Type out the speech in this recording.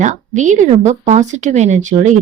வீடு ரொம்ப பாசிட்டிவ் எனர்ஜியோட.